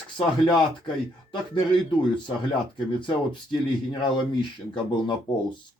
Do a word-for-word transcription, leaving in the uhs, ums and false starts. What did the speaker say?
С оглядкой. Так не рейдують з оглядками. Це от в стилі генерала Міщенка був на Полск.